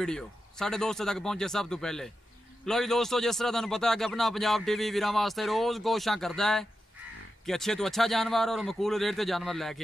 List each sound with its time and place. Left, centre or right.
0.0 s a man's voice: centre